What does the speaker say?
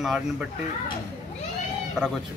నాడిని బట్టి పెరగచ్చు.